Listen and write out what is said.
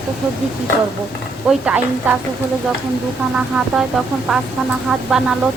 সবজি কী করব। ওই টাইমটা আছে হলে যখন দুখানা হাত হয় তখন পাঁচখানা হাত বানালো।